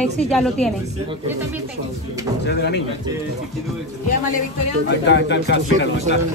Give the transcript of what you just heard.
Sí, ya lo tiene. Yo también tengo. Es de la niña. Llámale, Victoria. Ahí está el caso, míralo, ahí está.